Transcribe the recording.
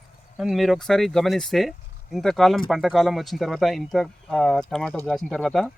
And మీరు ఒకసారి గమనిస్తే ఇంతకాలం పంటకాలం వచ్చిన తర్వాత, ఇంత టమాటో కాసిన తర్వాత.